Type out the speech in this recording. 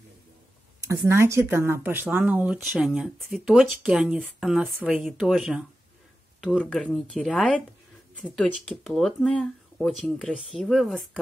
Значит, она пошла на улучшение. Цветочки она свои тоже тургор не теряет. Цветочки плотные, очень красивые,